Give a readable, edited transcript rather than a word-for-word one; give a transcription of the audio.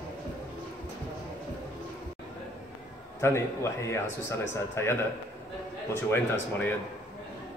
Tani waxay xasuusanaysaa tayada bulshaweynta Soomaaliyeed.